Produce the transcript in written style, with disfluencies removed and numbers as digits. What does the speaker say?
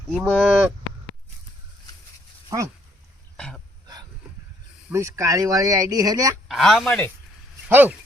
એમાં મિસ કાળી વાળી આઈડી હે લ્યા. હા મળે. હો.